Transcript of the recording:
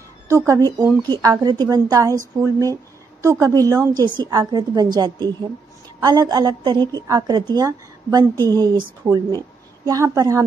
तो कभी ओम की आकृति बनता है इस फूल में, तो कभी लौंग जैसी आकृति बन जाती है। अलग अलग तरह की आकृतियां बनती हैं इस फूल में। यहाँ पर हम।